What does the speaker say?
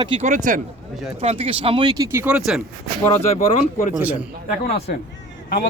কি করেছেন? প্রান্তিক সাময়িকই কি করেছেন? পরাজয় বরণ করেছিলেন। এখন আসেন।